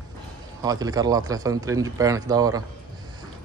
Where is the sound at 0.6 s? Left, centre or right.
Centre.